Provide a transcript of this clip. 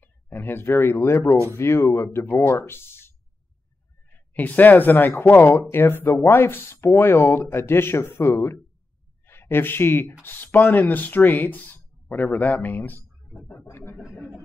and his very liberal view of divorce. He says, and I quote, "If the wife spoiled a dish of food, if she spun in the streets," whatever that means,